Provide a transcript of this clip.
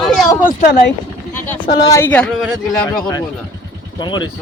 এই অবস্থা নাই। চলো আইগা। ফোন করিস।